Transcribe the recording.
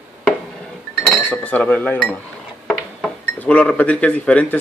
Vamos a pasar a ver el Iron Man. Les vuelvo a repetir que es diferente.